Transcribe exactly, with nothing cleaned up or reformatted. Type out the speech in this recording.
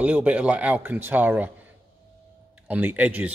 A little bit of like Alcantara on the edges.